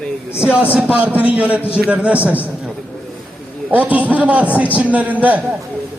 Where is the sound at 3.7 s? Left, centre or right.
Right.